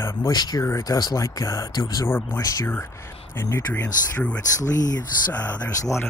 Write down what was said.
Moisture, it does like to absorb moisture and nutrients through its leaves. There's a lot of